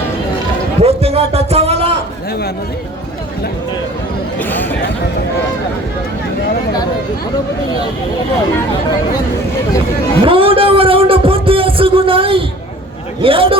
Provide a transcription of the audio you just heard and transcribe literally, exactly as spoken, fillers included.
పూర్తిగా టచ్ అవ్వాలా? మూడవ రౌండ్ పూర్తి చేసుకున్నాయి. ఏడు.